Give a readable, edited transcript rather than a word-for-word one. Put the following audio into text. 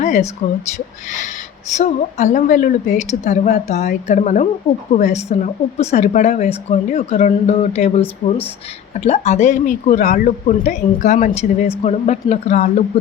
వేసుకోవచ్చు. సో అల్లం వెల్లుల్లి పేస్ట్ తర్వాత ఇక్కడ మనం ఉప్పు వేస్తున్నాం. ఉప్పు సరిపడా వేసుకోండి, ఒక 2 టేబుల్ స్పూన్స్ అట్లా. అదే మీకు రాళ్ళుప్పు ఉంటే ఇంకా మంచిది వేసుకోవడం, బట్ నాకు రాళ్ళుప్పు.